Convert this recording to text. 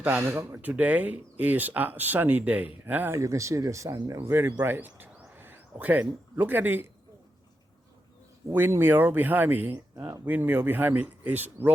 ตามนะครับ Today is a sunny day. You can see the sun very bright. Okay, look at the windmill behind me. Windmill behind me is.